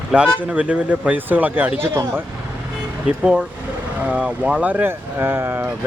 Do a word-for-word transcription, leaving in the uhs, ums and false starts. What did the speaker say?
ലാലിച്ചന് വലിയ വലിയ പ്രൈസുകളൊക്കെ അടിച്ചിട്ടുണ്ട്. ഇപ്പോൾ ആ, വളരെ ആ,